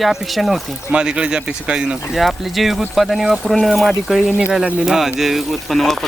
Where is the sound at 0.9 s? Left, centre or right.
Centre.